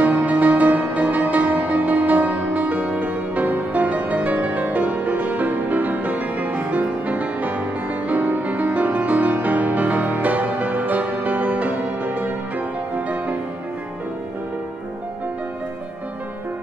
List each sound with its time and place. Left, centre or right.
0.0 s music: right